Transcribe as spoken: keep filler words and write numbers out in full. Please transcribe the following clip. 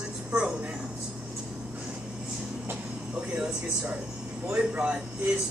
Pronouns. Okay, let's get started. Boy brought his.